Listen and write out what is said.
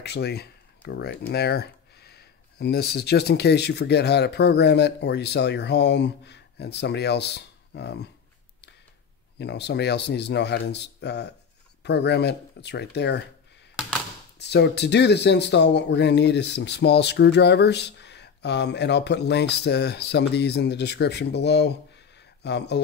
Actually go right in there. And this is just in case you forget how to program it or you sell your home and somebody else, somebody else needs to know how to program it. It's right there. So to do this install, what we're going to need is some small screwdrivers, and I'll put links to some of these in the description below.